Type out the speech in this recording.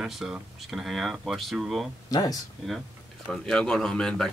So I'm just gonna hang out, watch Super Bowl. Nice. You know? Fun. Yeah, I'm going home, man. Back.